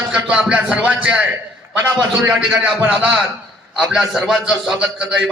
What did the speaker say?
करतो. आपल्या सर्वांचे आहे मनापासून या ठिकाणी आपण आलात, आपल्या सर्वांचं स्वागत करणं.